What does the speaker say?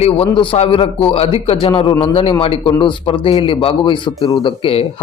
1,000ಕ್ಕೂ ಅಧಿಕ ಜನರು ನೋಂದಣಿ ಮಾಡಿಕೊಂಡು ಸ್ಪರ್ಧೆಯಲ್ಲಿ ಭಾಗವಹಿಸುತ್ತಿರುವುದಕ್ಕೆ.